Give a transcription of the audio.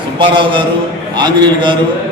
సుబ్బారావు గారు, ఆంజనేయులు గారు,